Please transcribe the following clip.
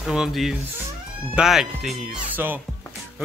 In one of these bag thingies. So